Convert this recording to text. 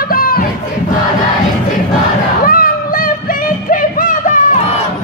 Intifada! Intifada! Long live the Intifada!